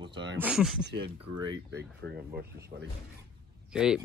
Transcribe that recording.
The time. She had great big friggin' bushes, buddy. Great.